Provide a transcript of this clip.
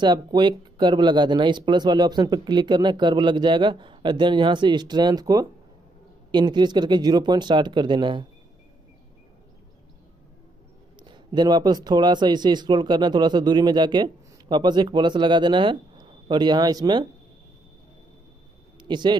आपको एक कर्व लगा देना है, इस प्लस वाले ऑप्शन पर क्लिक करना है, कर्व लग जाएगा। और then यहाँ से स्ट्रेंथ को इंक्रीज करके 0.60 कर देना है। Then वापस थोड़ा सा इसे स्क्रॉल करना है, थोड़ा सा दूरी में जाके वापस एक प्लस लगा देना है और यहाँ इसमें इसे।